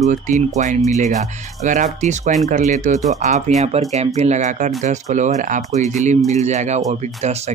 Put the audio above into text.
3 coin मिलेगा। अगर आप 30 कॉइन कर लेते हो तो आप यहाँ पर कैंपेन लगाकर 10 फॉलोअर आपको इजीली मिल जाएगा, वो भी 10।